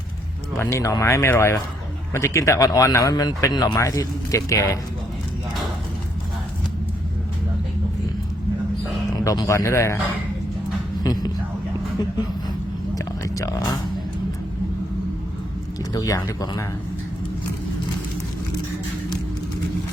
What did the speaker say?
วันนี้หน่อไม้ไม่อร่อยว่ะมันจะกินแต่อ่อนๆนะมันเป็นหน่อไม้ที่แก่ๆ ต้องดมก่อนด้วยนะ จ่อจ่อ กินทุกอย่างที่ขวางหน้า